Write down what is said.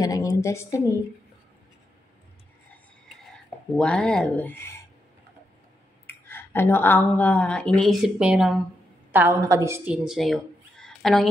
Yan ang iyong destiny. Wow! Ano ang iniisip ngayon ng tao nakadestine sa'yo? Ano ang